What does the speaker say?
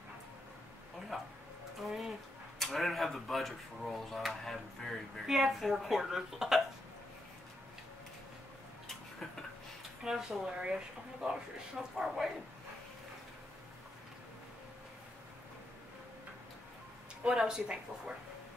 Oh yeah. I didn't have the budget for rolls. I had very, very limited He had 4 money. quarters left. That's hilarious. Oh my gosh, you're so far away. What else are you thankful for?